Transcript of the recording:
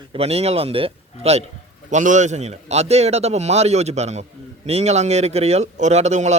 இப்போ நீங்கள் வந்து ரைட் வந்து உதவி செஞ்சீங்க, அதே இடத்த இப்போ மாறி யோசிச்சு பாருங்க. நீங்கள் அங்கே இருக்கிறீர்கள், ஒரு இடத்துக்கு உங்களை.